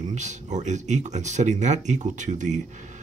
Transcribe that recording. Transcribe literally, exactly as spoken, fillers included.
Or is equal, and setting that equal to the